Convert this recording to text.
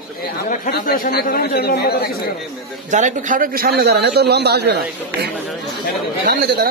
যারা একটু খাটো একটু সামনে দাঁড়ান, এত লম্বা আসবে না, সামনে দাঁড়ান।